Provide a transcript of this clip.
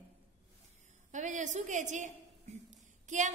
હવે જો શું કહે છે કે આ